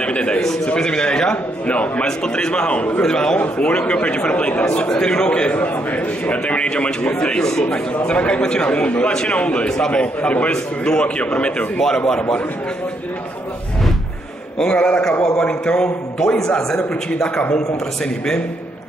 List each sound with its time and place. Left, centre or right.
0.0 s a man's voice: left
1.7 s a man's voice: left
2.0 s a man's voice: centre
3.0 s a man's voice: centre
3.3 s a man's voice: left
5.6 s a man's voice: left
7.4 s a man's voice: centre
7.9 s a man's voice: left
9.7 s a man's voice: centre
10.5 s a man's voice: left
12.1 s a man's voice: centre
14.6 s a man's voice: left